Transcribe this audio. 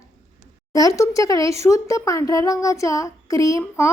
जर तुमच्याकडे शुद्ध पांढऱ्या रंगाच्या क्रीम.